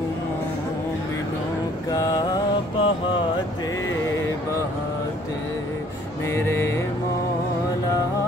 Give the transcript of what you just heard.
मोमिनों का बहाते बहाते मेरे मौला।